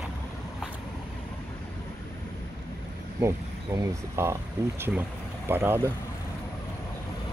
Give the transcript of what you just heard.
Bom, vamos à última parada.